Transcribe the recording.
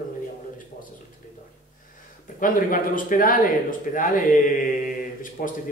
Noi diamo le risposte sul territorio. Per quanto riguarda l'ospedale, risposte di